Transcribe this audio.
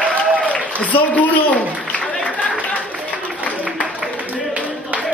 Z górą!